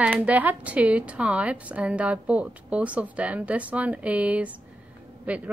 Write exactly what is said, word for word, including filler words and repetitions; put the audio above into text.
And they had two types and I bought both of them. This one is with